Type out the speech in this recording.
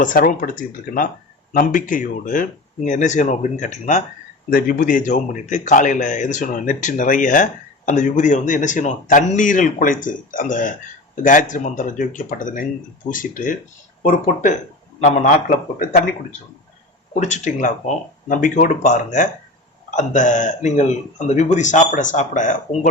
சிரமப்படுத்திக்கிட்டு இருக்குன்னா நம்பிக்கையோடு நீங்கள் என்ன செய்யணும் அப்படின்னு கேட்டிங்கன்னா, இந்த விபூதியை ஜெபம் பண்ணிவிட்டு காலையில் என்ன செய்யணும், நெற்றி நிறைய அந்த விபூதியை வந்து என்ன செய்யணும், தண்ணீரில் குழைத்து அந்த காயத்ரி மந்திரம் ஜெபிக்கப்பட்டதை பூசிட்டு ஒரு பொட்டு நம்ம நாக்கில் போட்டு தண்ணி குடிச்சிடணும். குடிச்சிட்டிங்களாக்கும் நம்பிக்கையோடு பாருங்கள், அந்த நீங்கள் அந்த விபூதி சாப்பிட சாப்பிட உங்கள்.